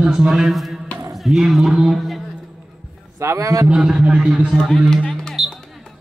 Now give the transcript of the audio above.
सोरेन, भीम मुर्मू खिलाड़ी टीम के साथ जुड़े।